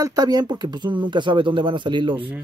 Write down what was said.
Está bien porque pues uno nunca sabe dónde van a salir los.